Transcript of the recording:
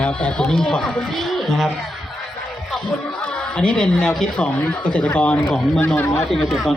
ครับ air cooling pod ค่ะคุณพี่ นะครับ ขอบคุณค่ะ อันนี้เป็นแนวคิดของเกษตรกรของเมืองนนท์นะครับเป็นเกษตรกร